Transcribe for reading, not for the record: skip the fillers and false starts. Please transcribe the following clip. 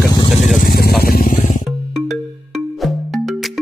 करते चलिए जल्दी से फटाफट।